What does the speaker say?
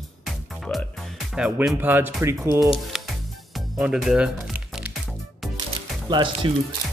But that Wimpod's pretty cool. Onto the last two.